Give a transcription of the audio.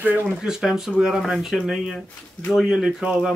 पे उनकी स्टैम्प्स वगैरह मेंशन नहीं है, जो ये लिखा हुआ है।